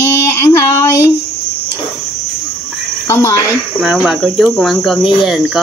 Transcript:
Ăn thôi. Con mời. Mời ông bà cô chú cùng ăn cơm với gia đình con.